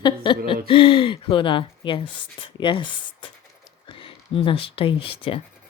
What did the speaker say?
Zwróć. Hura, jest, jest. Na szczęście.